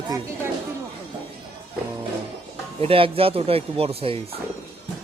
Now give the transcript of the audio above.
ও, এটা এক জাত, ওটা একটু বড় সাইজ।